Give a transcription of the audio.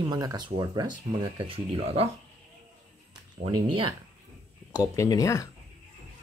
Mga ka-WordPress, mga ka-3D Lotto. Morning niya. Kopya nyo niya.